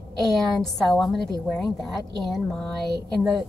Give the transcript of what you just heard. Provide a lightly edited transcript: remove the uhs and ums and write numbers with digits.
And so I'm going to be wearing that in the